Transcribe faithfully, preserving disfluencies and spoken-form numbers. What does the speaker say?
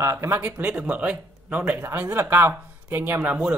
cái marketplace được mở ấy, nó đẩy giá lên rất là cao. Thì anh em nào mua được.